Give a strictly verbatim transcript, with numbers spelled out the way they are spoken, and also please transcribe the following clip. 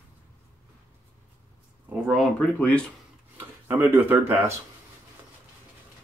Overall, I'm pretty pleased. I'm gonna do a third pass.